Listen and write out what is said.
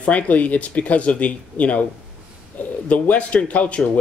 Frankly, it's because of the Western culture.